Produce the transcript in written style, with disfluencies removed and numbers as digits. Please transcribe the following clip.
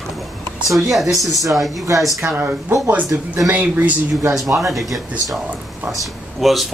Pretty well. So yeah, this is you guys kind of, what was the main reason you guys wanted to get this dog, Buster? Was.